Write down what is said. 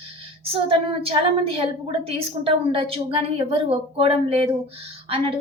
So తను చాలామంది help కూడా తీసుకుంటూ ఉండొచ్చు, కానీ ఎవరు ఒప్పుకోవడం లేదు అన్నట్టు.